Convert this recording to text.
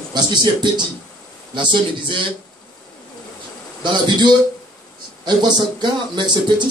Parce qu'ici est petit. La soeur me disait, dans la vidéo, elle voit ça grand, mais c'est petit.